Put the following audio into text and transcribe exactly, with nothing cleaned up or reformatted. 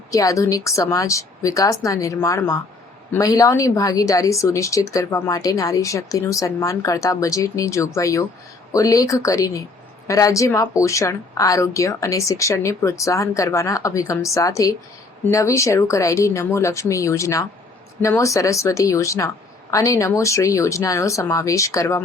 કે આધુનિક સમાજ વિકાસના નિર્માણમાં મહિલાઓની ભાગીદારી સુનિશ્ચિત કરવા માટે નારી શક્તિનું સન્માન કરતા બજેટની જોગવાઈઓ ઉલ્લેખ કરીને રાજ્યમાં પોષણ, આરોગ્ય અને શિક્ષણને પ્રોત્સાહન કરવાના અભિગમ સાથે નવી શરૂ કરાયેલી નમો લક્ષ્મી યોજના, નમો સરસ્વતી યોજના અને નમો શ્રી યોજનાનો સમાવેશ કરવામાં.